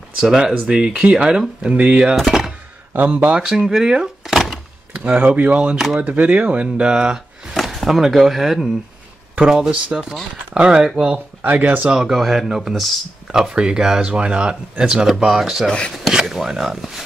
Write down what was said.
So that is the key item in the unboxing video. I hope you all enjoyed the video, and I'm going to go ahead and put all this stuff on. Alright, well, I guess I'll go ahead and open this up for you guys. Why not? It's another box, so figured why not.